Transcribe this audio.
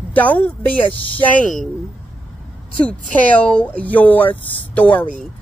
Don't be ashamed to tell your story.